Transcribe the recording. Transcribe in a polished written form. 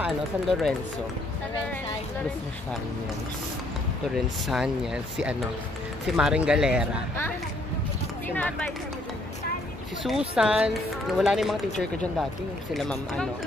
Ano, San Lorenzo. San Lorenzo. Lorenzanians. Lorenzanians. Si ano, si Maring Galera. Ah? Sino advisor mo dyan? Si Susan. Wala na yung mga teacher ko dyan dati. Sila ma'am ano.